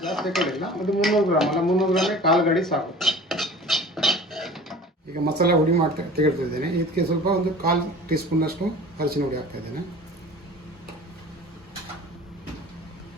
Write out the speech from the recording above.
ಜಾಸ್ತಿ ಕೊಡಿಲ್ಲ, ಅದು 300 ಗ್ರಾಮ್ ಅಲ್ಲ, 300 ಗ್ರಾಮಿಗೆ ಕಾಲು ಗಡಿ ಸಾಕು. ಈಗ ಮಸಾಲೆ ಹುಡಿ ಮಾಡ್ತಾ ತೆಗೆಡ್ತಿದ್ದೇನೆ. ಇದಕ್ಕೆ ಸ್ವಲ್ಪ ಒಂದು ಕಾಲು ಟೀ ಸ್ಪೂನಷ್ಟು ಅರಿಶಿನ ಹುಡಿ ಹಾಕ್ತಾಯಿದ್ದೇನೆ.